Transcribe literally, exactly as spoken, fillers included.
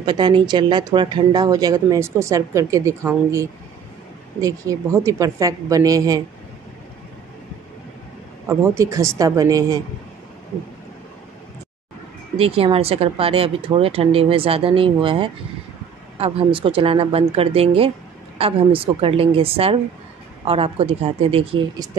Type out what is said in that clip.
पता नहीं चल रहा है। थोड़ा ठंडा हो जाएगा तो मैं इसको सर्व करके दिखाऊंगी। देखिए बहुत ही परफेक्ट बने हैं और बहुत ही खस्ता बने हैं। देखिए हमारे शक्करपारे अभी थोड़े ठंडे हुए, ज़्यादा नहीं हुआ है। अब हम इसको चलाना बंद कर देंगे। अब हम इसको कर लेंगे सर्व और आपको दिखाते हैं। देखिए इस तरह।